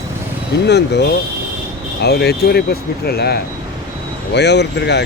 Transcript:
ಇನ್ನೊಂದು, ಅವರು ಹೆಚ್ಚುವರಿ ಬಸ್ ಬಿಟ್ರಲ್ಲ ವಯೋವೃದ್ಧರಿಗಾಗಿ.